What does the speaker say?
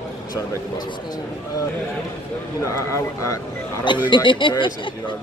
Trying to make the most of opportunity. You know, I don't really like comparisons. You know what I